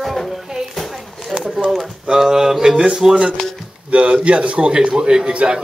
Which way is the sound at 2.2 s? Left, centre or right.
Centre.